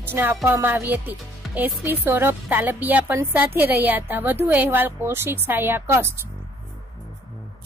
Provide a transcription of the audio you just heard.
સૂચના આપવામાં આવી હતી. એસપી સૌરભ તાલબિયા પણ સાથે રહ્યા હતા. વધુ અહેવાલ કૌશિક છાયા, કચ્છ.